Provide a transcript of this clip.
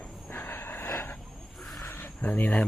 อันนี้นะ